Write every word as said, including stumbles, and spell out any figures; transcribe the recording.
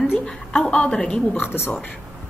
أو أقدر أجيبه باختصار.